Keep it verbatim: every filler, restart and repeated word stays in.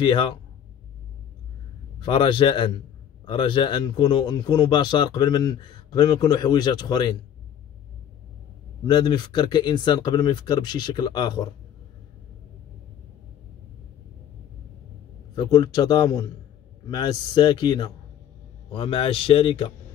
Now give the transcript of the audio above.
فيها. فرجاء رجاء نكونوا نكونوا بشر قبل من قبل ما نكونوا حويجات اخرين. بنادم يفكر كإنسان قبل ما يفكر بشي شكل آخر. فكل التضامن مع الساكنة ومع الشركة.